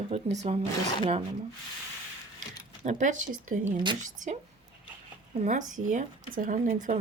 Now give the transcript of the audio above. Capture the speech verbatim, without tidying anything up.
Сьогодні з вами розглянемо. На першій сторіночці у нас є загальна інформація.